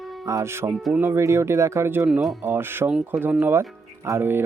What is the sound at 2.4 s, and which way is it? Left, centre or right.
Speech, right.